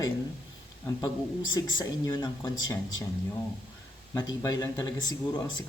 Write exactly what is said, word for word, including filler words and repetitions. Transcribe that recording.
Rin ang pag-uusig sa inyo ng konsyensya nyo. Matibay lang talaga siguro ang